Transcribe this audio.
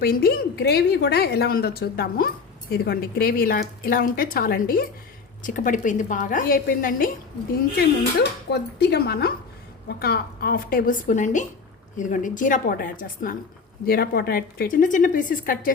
పోయింది. గ్రేవీ కూడా ఎలా ఉందో చూద్దాము. ఇదిగోండి, గ్రేవీ ఇలా ఇలా ఉంటే చాలండి, చిక్కపడిపోయింది, బాగా అయిపోయిందండి. దించే ముందు కొద్దిగా మనం ఒక half table spoon అండి, ఇదిగోండి జీరా పౌడర్ యాడ్ చేస్తున్నాను. జీరా పౌడర్ యాడ్ చేసి చిన్న చిన్న పీసెస్ కట్ చేసి.